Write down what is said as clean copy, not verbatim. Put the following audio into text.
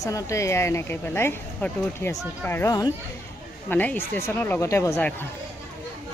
ষ্টেচনতে এয়া এনেকৈ পেলাই ফটো উঠি আছোঁ, কাৰণ মানে ষ্টেচনৰ লগতে বজাৰখন।